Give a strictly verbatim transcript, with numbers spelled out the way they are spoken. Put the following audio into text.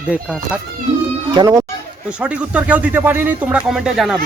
কেন বল? তো সঠিক উত্তর কেউ দিতে পারিনি, তোমরা কমেন্টে জানাবে।